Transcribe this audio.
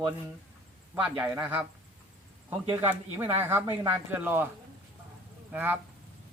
ล บ้านใหญ่นะครับ คงเจอกันอีกไม่นานครับ ไม่นานเกินรอ นะครับ